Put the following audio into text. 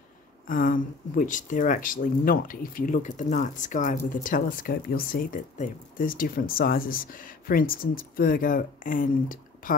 which they're actually not. If you look at the night sky with a telescope, you'll see that there's different sizes. For instance, Virgo and